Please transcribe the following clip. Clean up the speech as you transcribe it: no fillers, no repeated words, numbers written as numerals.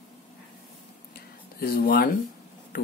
This is 1, 2.